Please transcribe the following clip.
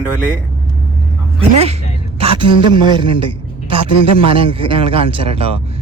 പിന്നെ താത്തനിന്റെ അമ്മ വരുന്നുണ്ട്. താത്തനിന്റെ അമ്മാനെ ഞങ്ങൾ കാണിച്ചു തരാം കേട്ടോ.